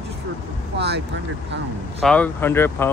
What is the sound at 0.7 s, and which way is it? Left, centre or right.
Speech, right.